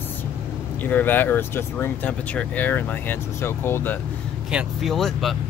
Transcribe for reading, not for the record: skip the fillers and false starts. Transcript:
Either that or it's just room temperature air and my hands are so cold that I can't feel it, but